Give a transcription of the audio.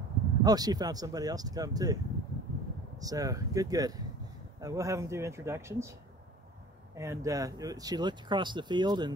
Oh, she found somebody else to come too. So good, good. We'll have them do introductions. And she looked across the field and